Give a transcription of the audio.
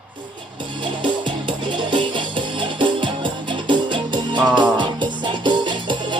Ah.